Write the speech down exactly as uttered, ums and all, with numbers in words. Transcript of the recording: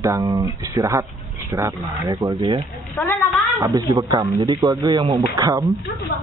Sedang istirahat, istirahat lah ya keluarga ya. Habis dibekam. Jadi keluarga yang mau bekam.